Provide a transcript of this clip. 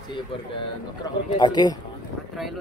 Sí, porque no creo. Aquí.